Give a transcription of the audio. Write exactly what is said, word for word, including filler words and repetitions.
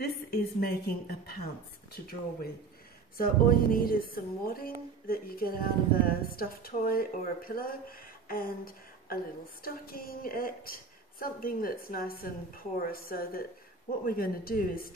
This is making a pounce to draw with. So all you need is some wadding that you get out of a stuffed toy or a pillow, and a little stockinette, something that's nice and porous, so that what we're going to do is